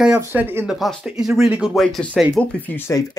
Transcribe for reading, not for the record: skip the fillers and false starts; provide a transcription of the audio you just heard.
I have said in the past, it is a really good way to save up if you save